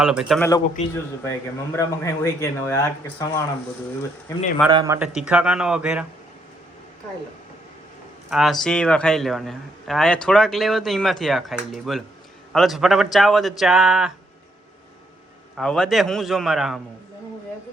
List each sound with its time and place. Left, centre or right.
0.0 s a man's voice: centre
4.7 s speech: centre
4.9 s a man's voice: centre
8.3 s a man's voice: centre
15.5 s a man's voice: centre